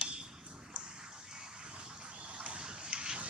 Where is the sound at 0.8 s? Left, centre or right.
Right.